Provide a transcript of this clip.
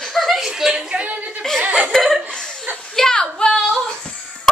It's going under the bed. Yeah, well.